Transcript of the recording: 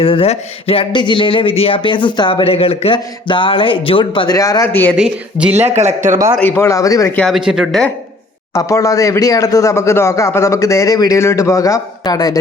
രണ്ട് ജില്ലയിലെ വിദ്യാഭ്യാസ സ്ഥാപനങ്ങൾക്ക് നാളെ ജൂൺ 16-ാം തീയതി ജില്ലാ കളക്ടർമാർ ഇപ്പോൾ അവധി പ്രഖ്യാപിച്ചിട്ടുണ്ട്. അപ്പോൾ അത് എവിടെയാണെന്ന് നമുക്ക് നോക്കാം. അപ്പോൾ നമുക്ക് നേരെ വീഡിയോയിലോട്ട് പോകാം. ആണ്. എന്റെ.